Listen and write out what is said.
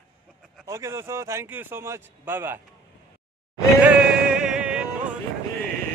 Okay दोस्तों, thank you so much, bye bye.